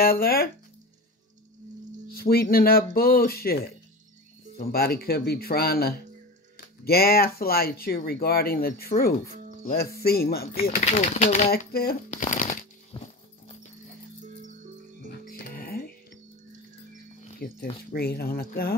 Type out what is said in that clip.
Together, sweetening up bullshit. Somebody could be trying to gaslight you regarding the truth. Let's see, my beautiful collective. Okay. Get this read on the go.